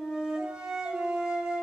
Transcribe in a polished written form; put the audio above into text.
(no speech)